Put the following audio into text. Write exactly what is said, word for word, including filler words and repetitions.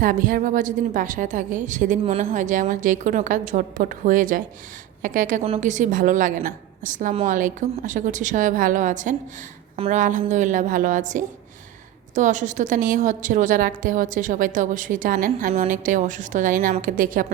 সাবিহার বাবা যেদিন বাসায় থাকে সেদিন মনে হয় যে আমার যে কোনো কাজ ঝটপট হয়ে যায়, একা একা কোনো কিছুই ভালো লাগে না। আসসালামু আলাইকুম, আশা করছি সবাই ভালো আছেন। আমরা আলহামদুলিল্লাহ ভালো আছি। তো অসুস্থতা নিয়ে হচ্ছে রোজা রাখতে হচ্ছে, সবাই তো অবশ্যই জানেন আমি অনেকটাই অসুস্থ, জানি না আমাকে দেখে আপনার।